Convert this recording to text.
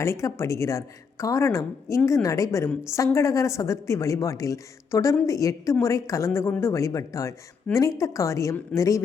அழைக்கப்படுகிறார். காரணம், இங்கு நடைபெறும் சங்கடகர சதுர்த்தி வழிபாட்டில் தொடர்ந்து 8 முறை கலந்து கொண்டு வழிபட்டால் நினைத்த காரியம் நிறைவேறும்.